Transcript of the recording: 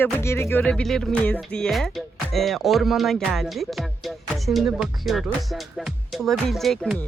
Sincap'ı geri görebilir miyiz diye ormana geldik. Şimdi bakıyoruz. Bulabilecek miyiz?